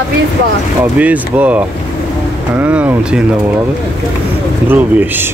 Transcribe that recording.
ABS bor. ABS bor. Ha, uni tengda bo'ladi. 1.5.